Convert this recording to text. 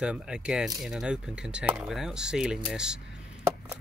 Again, in an open container without sealing this.